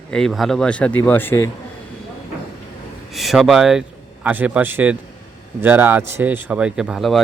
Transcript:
এই ভালোবাসা দিবসে সবাই আশেপাশের যারা আছে সবাইকে ভালোবাসা।